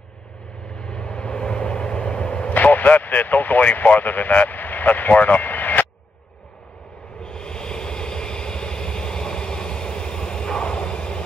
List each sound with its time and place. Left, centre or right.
0.7 s vehicle: centre
2.5 s speech: left
7.2 s vehicle: centre